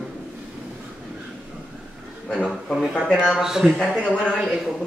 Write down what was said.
Bueno, por mi parte nada más comentarte que bueno, el concurso.